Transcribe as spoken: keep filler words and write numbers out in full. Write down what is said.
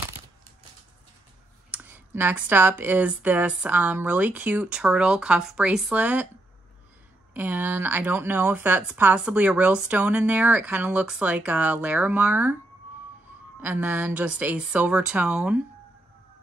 Next up is this um, really cute turtle cuff bracelet. And I don't know if that's possibly a real stone in there. It kind of looks like a Larimar. And then just a silver tone.